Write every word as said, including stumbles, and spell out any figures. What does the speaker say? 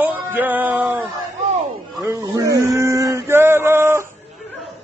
Down. We get up.